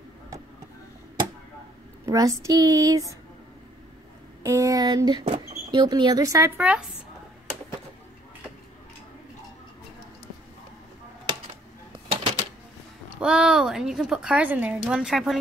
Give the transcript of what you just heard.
Rust-eze. And you open the other side for us? Whoa, and you can put cars in there. Do you want to try putting